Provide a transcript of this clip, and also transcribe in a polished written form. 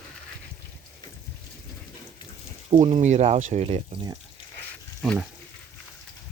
ปูนมีร้าวเฉยเลยตรงเนี้ย นู่นนะ